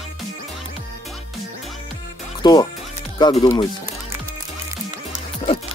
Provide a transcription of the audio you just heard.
Кто? Как думаете?